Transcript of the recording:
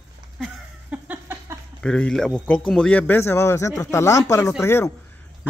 Pero y la buscó como 10 veces abajo del centro, hasta lámparas los trajeron.